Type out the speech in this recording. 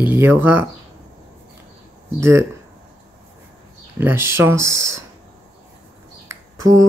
Il y aura de la chance pour.